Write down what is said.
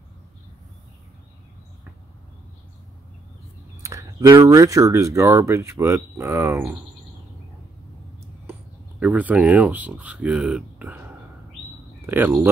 Their Richard is garbage, but everything else looks good. They had